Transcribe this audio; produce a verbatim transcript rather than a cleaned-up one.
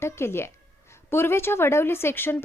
अटक केली आहे. पूर्वेच्या वडवली सेक्शन.